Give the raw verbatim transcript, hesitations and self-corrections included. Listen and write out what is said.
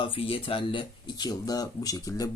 Yeterli. iki yılda bu şekilde.